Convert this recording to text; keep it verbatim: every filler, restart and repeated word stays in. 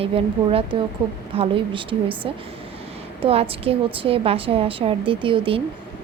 Even ভোর রাতেও খুব ভালোই বৃষ্টি হয়েছে। তো আজকে হচ্ছে বাসায় আসার দ্বিতীয় দিন।